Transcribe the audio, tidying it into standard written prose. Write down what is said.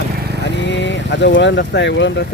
आणि हा जो वळण रस्ता आहे, वळण रस्ता.